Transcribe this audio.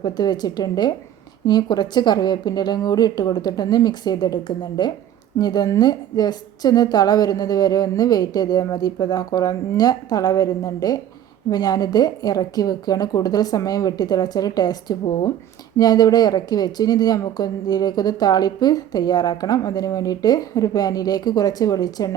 അടുപ്പത്ത് വെച്ചിട്ടുണ്ട്. ഇനി കുറച്ച് കറിവേപ്പിന്റെ ഇലയും കൂടി ഇട്ട് കൊടുത്തിട്ടൊന്ന് മിക്സ് ചെയ്തെടുക്കുന്നുണ്ട്. ഇനി ഇതൊന്ന് ജസ്റ്റ് ഒന്ന് തള വരുന്നത് വരെ ഒന്ന് വെയിറ്റ് ചെയ്താൽ മതി. ഇപ്പോൾ ഇതാ കുറഞ്ഞ തള വരുന്നുണ്ട്. ഇപ്പോൾ ഞാനിത് ഇറക്കി വെക്കുകയാണ്. കൂടുതൽ സമയം വെട്ടി തിളച്ചാൽ ടേസ്റ്റ് പോവും. ഞാനിതിവിടെ ഇറക്കി വെച്ചു. ഇനി ഇത് നമുക്ക് ഇതിലേക്കൊന്ന് താളിപ്പ് തയ്യാറാക്കണം. അതിന് വേണ്ടിയിട്ട് ഒരു പാനിലേക്ക് കുറച്ച് വെളിച്ചെണ്ണ.